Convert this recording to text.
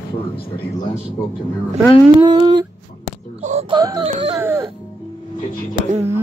Confirms that he last spoke to Mary on Thursday. Did she tell you?